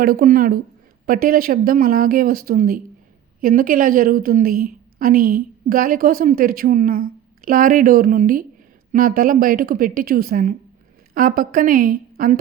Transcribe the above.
పడుకున్నాడు. పట్టీల శబ్దం అలాగే వస్తుంది. ఎందుకు ఇలా జరుగుతుంది అని గాలి కోసం తెరిచి ఉన్న లారీ డోర్ నుండి నా తల బయటకు పెట్టి చూశాను. ఆ పక్కనే.